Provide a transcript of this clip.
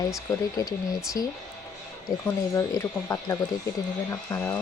করে কেটে নিয়েছি। দেখুন, এভাবে এরকম পাতলা করে কেটে নেবেন আপনারাও।